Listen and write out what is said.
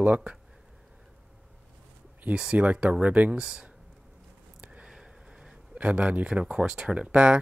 Look, you see like the ribbings, and then you can of course turn it back.